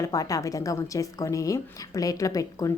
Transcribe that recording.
పాటు ఆ విధంగా ఉంచేసుకొని ప్లేట్లో పెట్టుకుంటే.